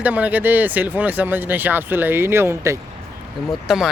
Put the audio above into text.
మనకైతే సెల్ ఫోన్లకు సంబంధించిన షాప్స్ లైన్గా ఉంటాయి మొత్తం.